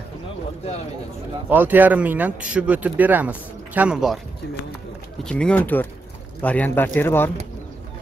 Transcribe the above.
6,5 mingdan tushib o'tib beramiz. Kami bor. 2014. Variant barteri bormi?